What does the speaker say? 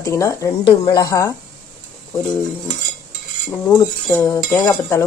பார்த்தீங்கன்னா 2 மிளகாய், ஒரு 3 தேங்காய் பத்து அளவு.